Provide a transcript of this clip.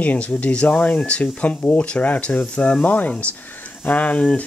Engines were designed to pump water out of mines, and